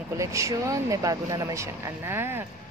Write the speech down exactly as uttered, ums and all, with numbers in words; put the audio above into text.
Koleksyon. May bago na naman siyang anak.